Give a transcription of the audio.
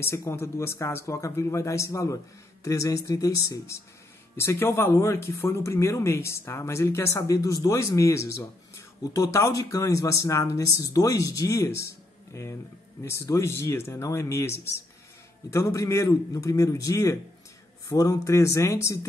Você conta duas casas, coloca a vírgula, vai dar esse valor, 336. Isso aqui é o valor que foi no primeiro mês, tá? Mas ele quer saber dos 2 meses, ó. O total de cães vacinados nesses 2 dias, né? Não é meses. Então, no primeiro dia, foram 336.